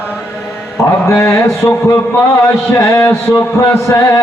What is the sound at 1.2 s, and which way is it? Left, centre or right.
A man's voice, left.